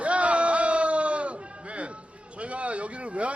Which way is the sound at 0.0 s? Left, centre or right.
Right.